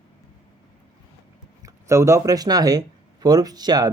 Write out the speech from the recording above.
14वा प्रश्न आहे, फोर्ब्सच्या